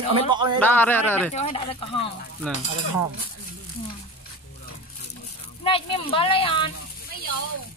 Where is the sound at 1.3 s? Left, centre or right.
Centre.